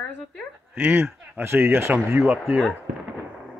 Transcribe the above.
Up there? Yeah, I see you got some view up there.